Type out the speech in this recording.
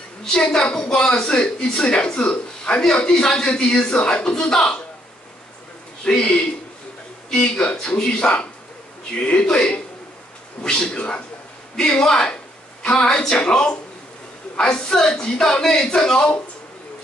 现在不光是一次两次，还没有第三次、第四次还不知道。所以，第一个程序上绝对不是个案。另外，他还讲哦，还涉及到内政哦。